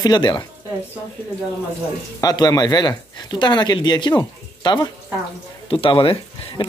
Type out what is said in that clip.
Filha dela. É, só a filha dela mais velha. Ah, tu é mais velha? Tu tava naquele dia aqui, não? Tava? Tava. Tu tava, né?